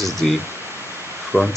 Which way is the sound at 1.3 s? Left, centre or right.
Right.